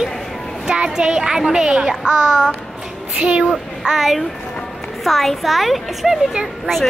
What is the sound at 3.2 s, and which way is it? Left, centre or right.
Speech, right.